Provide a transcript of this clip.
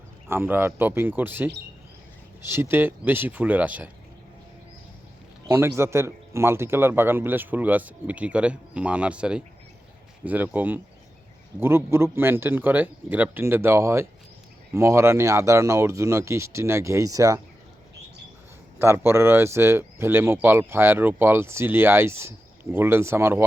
আমরা টপিং করছি শীতে বেশি ফুলের আশায়। অনেক জাতের মাল্টিকালার বাগান বিলাস ফুল গাছ বিক্রি করে মা নার্সারি। যেরকম group group maintain করে গ্রাফটিংটা দেওয়া হয়। মহারানী, আদারনা, অর্জুনা, ক্রিস্টিনা, ঘেইসা, তারপরে রয়েছে flame opal, fire opal, chilli ice, golden summer.